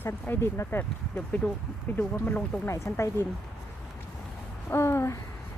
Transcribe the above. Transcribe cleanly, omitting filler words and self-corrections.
ชั้นใต้ดินแล้วแต่เดี๋ยวไปดูว่ามันลงตรงไหนชั้นใต้ดิน เออ